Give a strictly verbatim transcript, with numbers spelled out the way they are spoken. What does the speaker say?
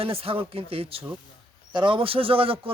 ছাগল কিনতে ইচ্ছুক তারা অবশ্যই যোগাযোগ।